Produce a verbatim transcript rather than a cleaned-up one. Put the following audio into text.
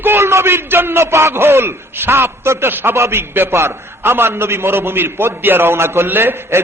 কুল নবীর জন্য পাগল। সাপ তো একটা স্বাভাবিক ব্যাপার। আমার নবী মরুভূমির পথ দিয়ে রওনা করলে।